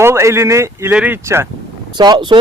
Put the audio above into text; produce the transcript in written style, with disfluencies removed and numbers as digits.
Sol elini ileri iteceksin. Sağ, sol.